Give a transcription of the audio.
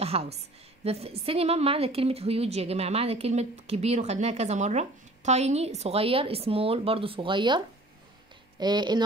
House. The cinema معنى كلمة huge يا جماعة، معنى كلمة كبير وخدناها كذا مرة. Tiny صغير، small برضو صغير.